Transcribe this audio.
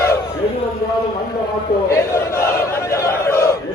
எது வந்தாலும் அஞ்ச மாட்டோம்.